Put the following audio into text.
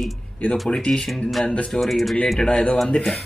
ஏதோ பொலிட்டீஷியன் அந்த ஸ்டோரி ரிலேட்டடாக ஏதோ வந்துட்டேன்.